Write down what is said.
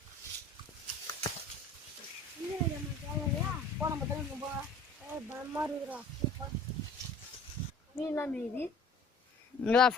போ, நம்ம தண்ணி போங்க. பயமா இருக்குடா. மீன்லாம் மேயுது. இங்கதான்.